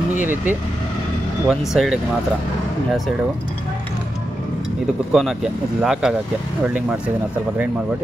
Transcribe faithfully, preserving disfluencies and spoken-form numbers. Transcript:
ಈ ರೀತಿ ಒಂದು ಸೈಡಿಗೆ ಮಾತ್ರ, ಯಾವ ಸೈಡು ಇದು ಕುತ್ಕೊಳಕ್ಕೆ, ಇದು ಲಾಕ್ ಆಗೋಕ್ಕೆ ವೆಲ್ಡಿಂಗ್ ಮಾಡಿಸಿದ್ದೀನಿ. ಅದು ಸ್ವಲ್ಪ ಗ್ರೈಂಡ್ ಮಾಡಿಬಿಟ್ಟು.